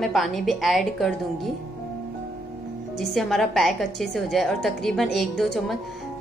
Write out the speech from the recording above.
मैं पानी भी ऐड कर दूंगी जिससे हमारा पैक अच्छे से हो जाए। और तकरीबन 1-2 चम्मच।